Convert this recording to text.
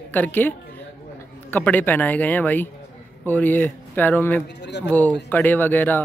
करके कपड़े पहनाए गए हैं भाई। और ये पैरों में वो कड़े वगैरह।